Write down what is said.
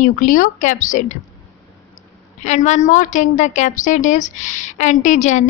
nucleocapsid. And one more thing, the capsid is antigenic.